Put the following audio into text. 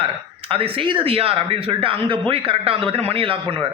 அதை செய்தது யார் அப்படின்னு சொல்லிட்டு அங்கே போய் கரெக்டாக வந்து பார்த்தீங்கன்னா மணியை லாக் பண்ணுவார்.